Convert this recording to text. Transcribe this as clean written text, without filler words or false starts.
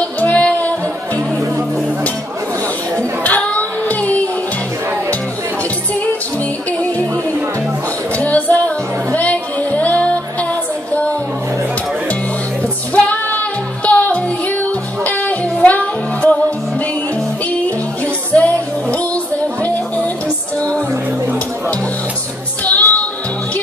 Gravity. And I don't need you to teach me, 'cause I'll make it up as I go. What's right for you ain't right for me. You say your rules, they're written in stone. So don't